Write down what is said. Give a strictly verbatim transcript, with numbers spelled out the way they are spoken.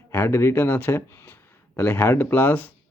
Had written আছে, তাহলে had plus.